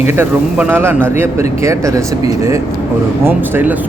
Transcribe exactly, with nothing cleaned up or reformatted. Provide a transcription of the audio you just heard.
என்கிட்ட ரொம்ப நாளாக நிறைய பேர் கேட்ட ரெசிபி இது. ஒரு ஹோம் ஸ்டைலில்.